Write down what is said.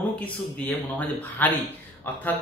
কিছু দিয়ে মনে হয় যে ভারী, অর্থাৎ।